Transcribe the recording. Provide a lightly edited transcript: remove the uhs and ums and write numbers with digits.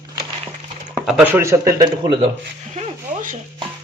আব্বা, সরিষার তেলটা একটু খুলে দাও। অবশ্যই।